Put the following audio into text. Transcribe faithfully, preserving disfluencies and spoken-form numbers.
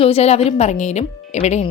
ചോദിച്ചാൽ അവരും പറഞ്ഞു തരും എവിടെ.